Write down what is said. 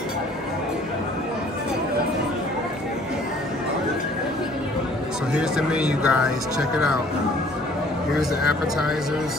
So here's the menu, guys. Check it out. Here's the appetizers.